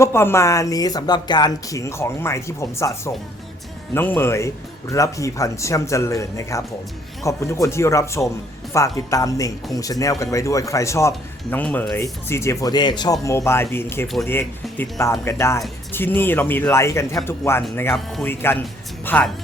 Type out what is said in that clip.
ก็ประมาณนี้สำหรับการขิงของใหม่ที่ผมสะสม น้องเหมยรพีพันธ์แช่มเจริญนะครับผม ขอบคุณทุกคนที่รับชม ฝากติดตามเหน่งคุง Channel กันไว้ด้วย ใครชอบน้องเหมย CJ48 ชอบ Mobile BNK48 ติดตามกันได้ ที่นี่เรามีไลฟ์กันแทบทุกวันนะครับ คุยกันผ่าน